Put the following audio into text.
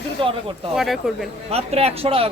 দ্রুত অর্ডার করতে হবে। অর্ডার করবেন। মাত্র 100 টাকা।